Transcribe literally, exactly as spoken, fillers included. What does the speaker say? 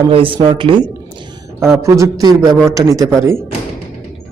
আমরা স্মার্টলি প্রযুক্তির ব্যবহারটা নিতে পারি।